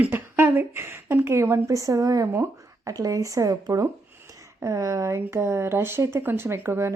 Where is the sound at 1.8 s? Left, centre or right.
Right.